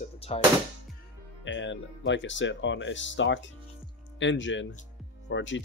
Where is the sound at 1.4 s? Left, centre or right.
Left.